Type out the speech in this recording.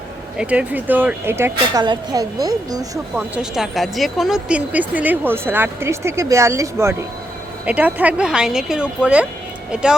এটার ভিতর এটা একটা কালার থাকবে, 250 টাকা। যে কোনো 3 পিস নিলেই হোলসেল, 38 থেকে 42 বডি। এটা থাকবে হাইনেকের উপরে, এটাও।